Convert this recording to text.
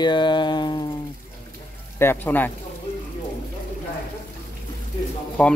Đẹp sau này. Form.